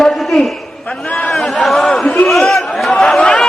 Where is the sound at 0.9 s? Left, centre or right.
Left.